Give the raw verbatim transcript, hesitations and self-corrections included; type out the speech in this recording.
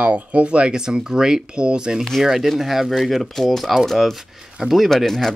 Hopefully I get some great pulls in here. I didn't have very good pulls out of, I believe I didn't have